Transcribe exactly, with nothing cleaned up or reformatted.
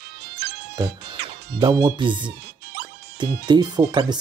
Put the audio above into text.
Tá. Dá um upzinho. Tentei focar nesse.